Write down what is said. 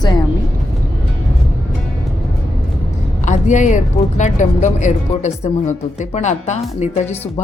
आहे आम्ही. आधी या एअरपोर्टला डमडम एअरपोर्ट असे म्हणत होते, पण आता नेताजी सुभाष.